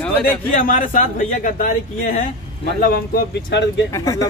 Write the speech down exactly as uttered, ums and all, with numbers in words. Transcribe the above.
तो देखिए हमारे साथ भैया गद्दारी किए हैं, मतलब हमको बिछड़ गए, मतलब।